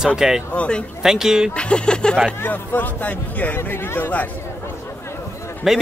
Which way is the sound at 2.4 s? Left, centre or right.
Left.